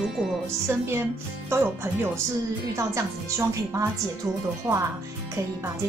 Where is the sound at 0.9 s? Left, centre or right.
Right.